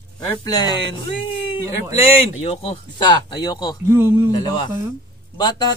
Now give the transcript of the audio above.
Airplane! Whee! Airplane! Ayoko. Isa. Ayoko. Dalawa. Bata.